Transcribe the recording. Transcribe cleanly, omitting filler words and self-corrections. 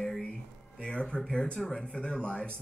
They are prepared to run for their lives.